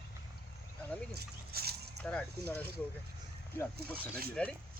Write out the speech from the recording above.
આ નમી ગયું? તારા હાડકું નડે, શું કહું કે? એ હાડકું પર ચડાઈ. રેડી.